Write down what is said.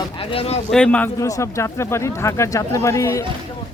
এই মাছগুলো সব যাত্রাবাড়ি, ঢাকার যাত্রাবাড়ি।